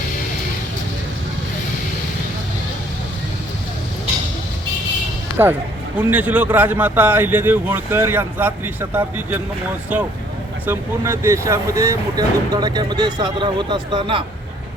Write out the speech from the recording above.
का? पुण्यश्लोक राजमाता अहिल्यादेवी होळकर यांचा त्रिशताब्दी जन्म महोत्सव संपूर्ण देशामध्ये मोठ्या धुमधडाक्यामध्ये साजरा होत असताना.